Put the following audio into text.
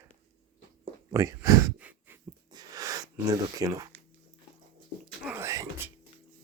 Ой. Не докинув. Маленький.